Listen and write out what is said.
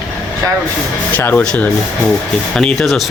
4 वर्ष. 4 वर्ष झाली. ओके. आणि इथेच असतो?